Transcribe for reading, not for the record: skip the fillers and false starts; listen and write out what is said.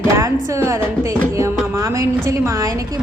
Dance అదంతే. మా మామయ్య నుంచి మా ఆయనకి.